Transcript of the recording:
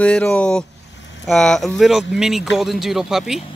Little mini Goldendoodle puppy.